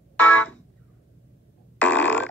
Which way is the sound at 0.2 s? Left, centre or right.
Centre.